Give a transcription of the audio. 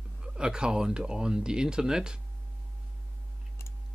account on the internet.